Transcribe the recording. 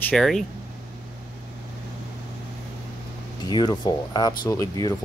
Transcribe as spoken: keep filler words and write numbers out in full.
Cherry. Beautiful, absolutely beautiful.